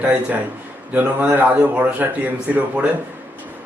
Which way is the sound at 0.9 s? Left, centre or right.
Right.